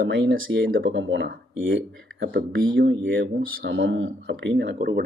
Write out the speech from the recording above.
Minus ஏ இந்த பக்கம் போனால் ஏ. அப்போ பியும் ஏவும் சமம் அப்படின்னு எனக்கு ஒரு விடை.